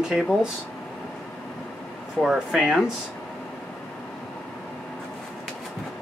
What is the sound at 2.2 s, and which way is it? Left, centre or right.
Speech, centre.